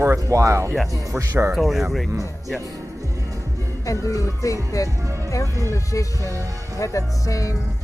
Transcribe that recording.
Worthwhile. Yes. For sure. Totally agree. Yes. And do you think that every musician had that same